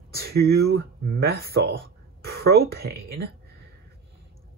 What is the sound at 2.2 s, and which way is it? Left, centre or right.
Speech, right.